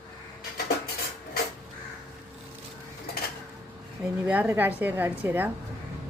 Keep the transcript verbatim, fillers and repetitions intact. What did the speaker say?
ഇനി വേറൊരു കാഴ്ച ഞാൻ കാണിച്ചു തരാം.